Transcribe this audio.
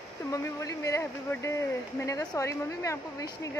तो मम्मी बोली मेरा हैप्पी बर्थडे। मैंने कहा सॉरी मम्मी, मैं आपको विश नहीं कर।